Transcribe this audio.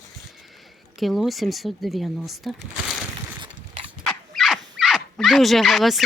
Кіло 790. Дуже голосно.